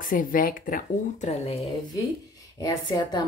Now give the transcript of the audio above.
Vectra Ultra Leve. Essa é a